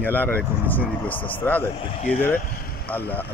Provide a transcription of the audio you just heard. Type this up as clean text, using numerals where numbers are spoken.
Segnalare le condizioni di questa strada e per chiedere alla